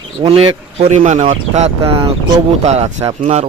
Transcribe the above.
অনেক পরিমাণে অর্থাৎ কবুতর আছে আপনার।